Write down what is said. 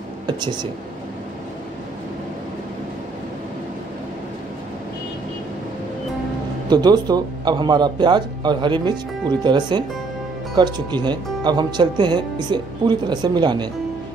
अच्छे से। तो दोस्तों, अब हमारा प्याज और हरी मिर्च पूरी तरह से कट चुकी है। अब हम चलते हैं इसे पूरी तरह से मिलाने।